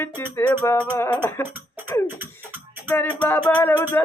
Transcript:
ఇచ్చిందే బాబా. దాని పాపాలు.